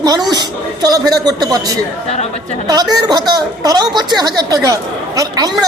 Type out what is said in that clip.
মানুষ চলাফেরা করতে পারছে, তাদের ভাতা তারাও পাচ্ছে 1000 টাকা, আর আমরা।